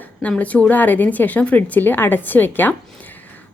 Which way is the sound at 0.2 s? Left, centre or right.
Left.